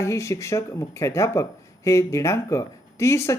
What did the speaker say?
शिक्षक मुख्याध्यापक हे दिनांक 30.